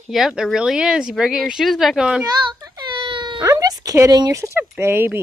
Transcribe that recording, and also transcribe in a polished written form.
Yep, there really is. You better get your shoes back on. No. I'm just kidding. You're such a baby.